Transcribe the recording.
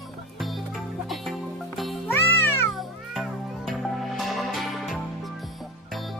Wow!